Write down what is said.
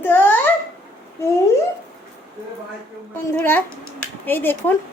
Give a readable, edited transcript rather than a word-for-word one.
বন্ধুরা, এই দেখুন।